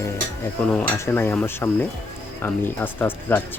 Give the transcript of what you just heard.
এখনও আসে নাই আমার সামনে, আমি আস্তে আস্তে যাচ্ছি।